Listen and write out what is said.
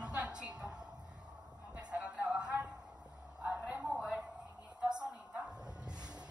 Unos ganchitos. Vamos a empezar a trabajar, a remover en esta zonita.